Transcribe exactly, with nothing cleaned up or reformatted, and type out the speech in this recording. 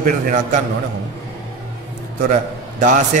පිට ඍණක් ගන්න ඕනේ ඔහොම. එතකොට දාසය.